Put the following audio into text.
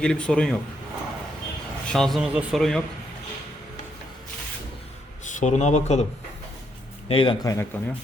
İlgili bir sorun yok. Şansımızda sorun yok. Soruna bakalım. Neyden kaynaklanıyor?